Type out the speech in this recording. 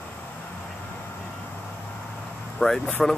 Right in front of